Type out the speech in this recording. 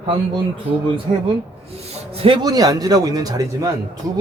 한 분, 두 분, 세 분, 세 분이 앉으라고 있는 자리지만 두